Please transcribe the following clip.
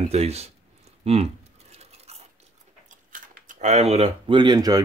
Days. I am going to really enjoy.